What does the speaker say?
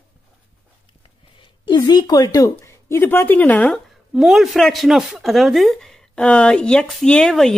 Is equal to, இது பார்த்தீங்கன்னா mole fraction of, அதாவது எக்ஸ்ஏவையும்.